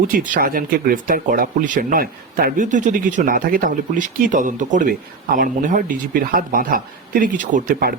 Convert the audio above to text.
উচিত শাহজাহানকে গ্রেফতার করা, পুলিশের নয়। তার বিরুদ্ধে যদি কিছু না থাকে তাহলে পুলিশ কি তদন্ত করবে? আমার মনে হয় ডিজিপির হাত বাঁধা, তিনি কিছু করতে পারবেন।